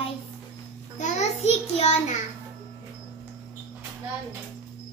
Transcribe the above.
Pero si Kiona.